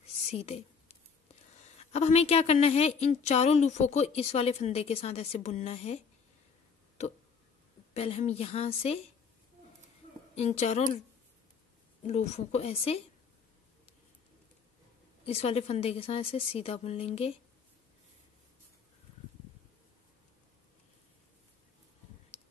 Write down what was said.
सीधे। अब हमें क्या करना है, इन चारों लूफों को इस वाले फंदे के साथ ऐसे बुनना है। तो पहले हम यहाँ से इन चारों लूफों को ऐसे इस वाले फंदे के साथ ऐसे सीधा बुन लेंगे।